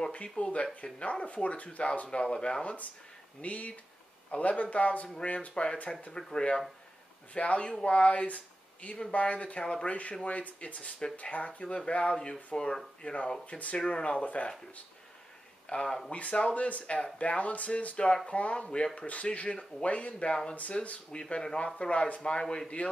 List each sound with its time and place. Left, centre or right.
0.1 s speech: left
2.6 s speech: left
5.5 s speech: left
7.3 s speech: left
13.7 s speech: left
15.7 s speech: left
18.9 s speech: left
20.7 s speech: centre
22.4 s speech: centre